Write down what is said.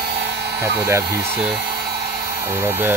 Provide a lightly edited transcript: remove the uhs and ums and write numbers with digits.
Help with adhesive a little bit.